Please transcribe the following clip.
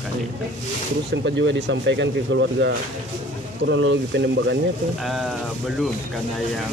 Terus sempat juga disampaikan ke keluarga kronologi penembakannya tuh? Belum, karena yang